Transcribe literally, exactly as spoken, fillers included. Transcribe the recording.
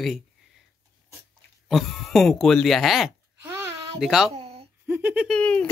खोल दिया है, दिखाओ।